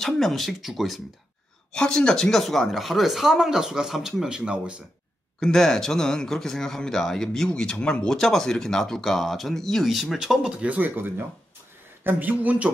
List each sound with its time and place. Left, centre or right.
0.0 s speech: centre
1.7 s speech: centre
4.4 s speech: right
5.4 s speech: centre
9.8 s speech: centre
10.6 s speech: right
12.0 s speech: right